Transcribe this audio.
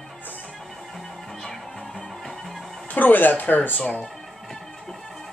Put away that parasol.